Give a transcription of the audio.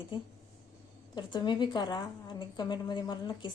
तर तुम्ही बी करा आणि कमेंटमध्ये मला नक्की.